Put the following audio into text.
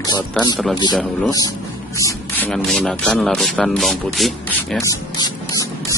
Penyemprotan terlebih dahulu dengan menggunakan larutan bawang putih ya.